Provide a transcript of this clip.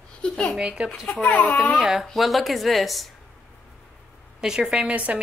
The makeup tutorial with Amiya. What look is this? Is your famous